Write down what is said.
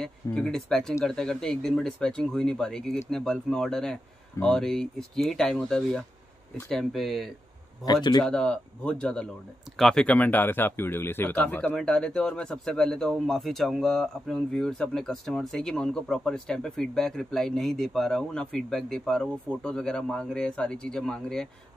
क्योंकि डिस्पैचिंग करते करते एक दिन में डिस्पैचिंग हो ही नहीं पा रही, क्योंकि इतने बल्क में ऑर्डर हैं और यही टाइम होता है भैया, इस टाइम पे बहुत ज़्यादा लोड है। काफ़ी कमेंट आ रहे थे आपकी वीडियो के लिए, सही बताऊं। काफ़ी कमेंट आ रहे थे और मैं सबसे पहले तो माफ़ी चाहूँगा अपने उन व्यूअर्स से, अपने कस्टमर से कि मैं उनको प्रॉपर इस टाइम पे फीडबैक रिप्लाई नहीं दे पा रहा हूँ, ना फीडबैक दे पा रहा हूँ। वो फोटोज़ वगैरह मांग रहे हैं, सारी चीज़ें मांग रहे हैं।